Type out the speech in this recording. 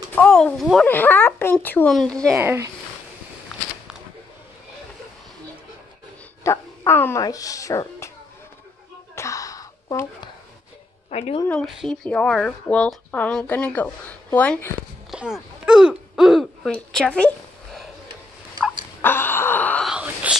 Oh, what happened to him there? On my shirt. Well, I do know CPR. Well, I'm gonna go. One. Wait, Jeffy? Ouch.